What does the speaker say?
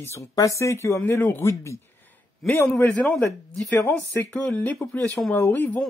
Ils sont passés, qui ont amené le rugby. Mais en Nouvelle-Zélande, la différence, c'est que les populations maoris vont